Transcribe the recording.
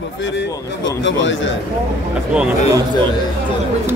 Asibonge, asibonge, asibonge. Asibonge, asibonge, asibonge.